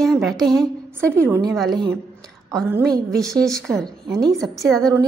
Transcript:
यहाँ बैठे हैं सभी रोने वाले हैं और उनमें विशेषकर यानी सबसे ज़्यादा रोने।